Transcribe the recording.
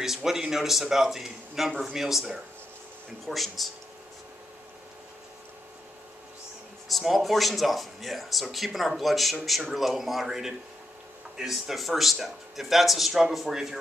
What do you notice about the number of meals there in portions? Small portions often, yeah. So keeping our blood sugar level moderated is the first step. If that's a struggle for you, if you're